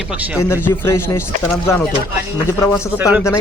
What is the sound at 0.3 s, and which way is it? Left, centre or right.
Speech, left.